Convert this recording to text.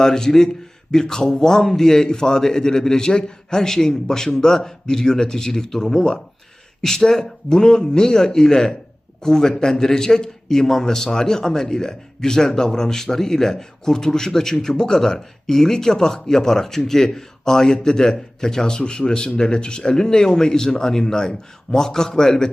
İdarecilik, bir kavvam diye ifade edilebilecek her şeyin başında bir yöneticilik durumu var. İşte bunu ne ile kuvvetlendirecek? İman ve salih amel ile, güzel davranışları ile. Kurtuluşu da çünkü bu kadar. İyilik yaparak, çünkü ayette de Tekasür suresinde letüs'elünne yevme izin anin naim. Muhakkak ve elbette.